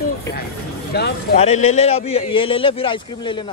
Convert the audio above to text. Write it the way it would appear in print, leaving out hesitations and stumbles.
अरे ले ले, अभी ये ले ले, फिर आइसक्रीम ले लेना.